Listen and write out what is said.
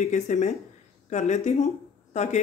तरीके से मैं कर लेती हूँ ताकि।